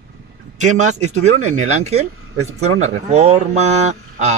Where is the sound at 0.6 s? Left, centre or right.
Right.